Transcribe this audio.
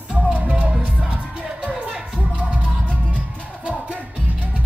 Come on, y'all, it's time to get funky.